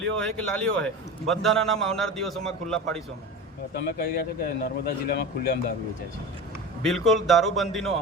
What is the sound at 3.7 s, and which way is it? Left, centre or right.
Speech, left.